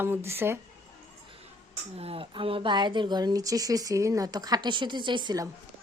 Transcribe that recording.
কামড় দিছে। আমার ভাইদের ঘরের নিচে শুয়েছি, নয়তো খাটে শুতে চাইছিলাম।